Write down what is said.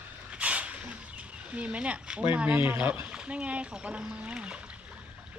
มีไหมเนี่ยโอ้ ไม่มี แล้ว ครับ นั่นไงเขากำลังมา